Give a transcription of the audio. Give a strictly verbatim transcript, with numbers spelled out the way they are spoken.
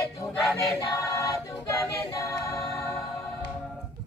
Tu gamena, tu gamena.